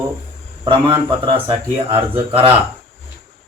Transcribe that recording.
प्रमाणपत्रासाठी अर्ज करा.